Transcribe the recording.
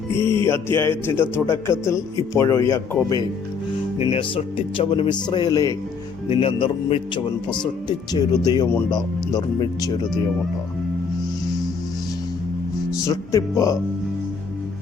ഈ അധ്യായത്തിന്റെ തുടക്കത്തിൽ ഇപ്പോഴോ യാക്കോബേ, നിന്നെ സൃഷ്ടിച്ചവനും ഇസ്രയേലേ, നിന്നെ നിർമ്മിച്ചവൻ. സൃഷ്ടിച്ച ഒരു ദൈവമുണ്ട്, നിർമ്മിച്ച ഒരു ദൈവമുണ്ട്. സൃഷ്ടിപ്പ്.